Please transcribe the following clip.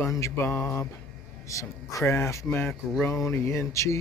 SpongeBob, some Kraft macaroni and cheese.